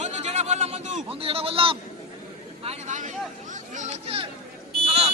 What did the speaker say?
বন্ধু যেটা বললাম।